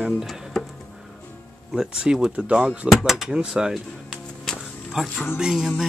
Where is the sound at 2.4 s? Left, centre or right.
Right.